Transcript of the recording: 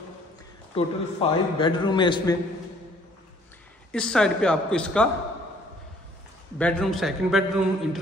Total 5 bedroom है इसमें। इस साइड पे आपको इसका bedroom, second bedroom.